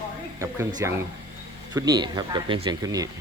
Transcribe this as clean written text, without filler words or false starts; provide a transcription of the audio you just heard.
กับเครื่องเสียง ชุดนี้ครับกับเครื่องเสียงชุดนี้